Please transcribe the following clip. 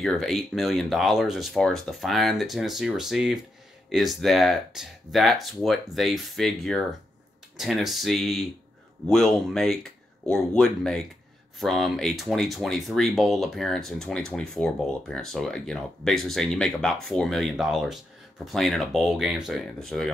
Of $8 million as far as the fine that Tennessee received is that that's what they figure Tennessee will make or would make from a 2023 bowl appearance and 2024 bowl appearance. So, you know, basically saying you make about $4 million for playing in a bowl game. So they're going